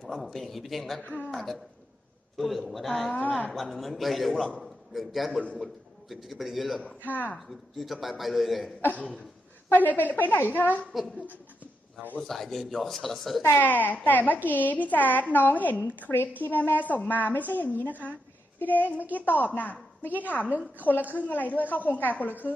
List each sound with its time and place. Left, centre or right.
0.0 s a man's voice: centre
1.0 s a woman's voice: left
1.3 s a man's voice: centre
3.3 s a woman's voice: left
3.6 s a man's voice: centre
7.0 s a woman's voice: left
7.3 s a man's voice: centre
9.7 s a woman's voice: left
11.1 s a sound: right
12.2 s a man's voice: centre
13.6 s a woman's voice: left